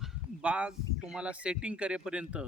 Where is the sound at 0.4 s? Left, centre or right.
Centre.